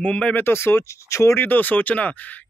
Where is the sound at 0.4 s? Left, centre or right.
Left.